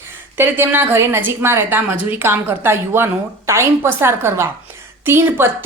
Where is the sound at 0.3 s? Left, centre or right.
Right.